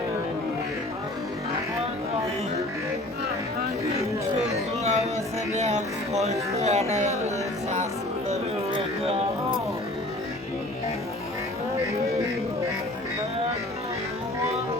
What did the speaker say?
300 জোড়া বেচে 600।